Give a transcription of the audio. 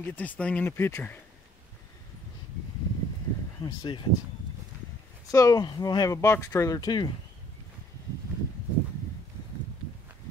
Get this thing in the picture. Let me see if it's... So, we're gonna have a box trailer too.